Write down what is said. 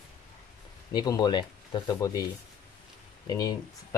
Ini pun boleh throttle body. Ini.